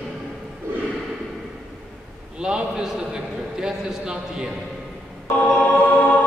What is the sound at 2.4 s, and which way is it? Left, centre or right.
A man's voice, centre.